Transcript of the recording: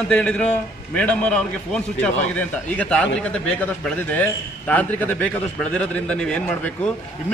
ಅಂತ ಹೇಳಿದ್ರು ಮೇಡಮ್ ಅವರು, ಅವ್ರಿಗೆ phone switch off ಆಗಿದೆ ಅಂತ. ಈಗ ತಾಂತ್ರಿಕತೆ ಬೇಕಾದಷ್ಟು ಬೆಳೆದಿದೆ. ತಾಂತ್ರಿಕತೆ ಬೇಕಾದಷ್ಟು ಬೆಳೆದಿರೋದ್ರಿಂದ ನೀವು ಏನ್ ಮಾಡಬೇಕು?